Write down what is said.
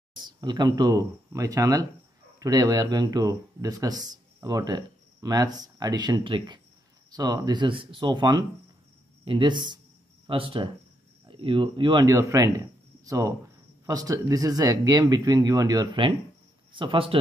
Welcome to my channel. Today we are going to discuss about a maths addition trick. So this is so fun. In this, first you and your friend. So first this is a game between you and your friend. So first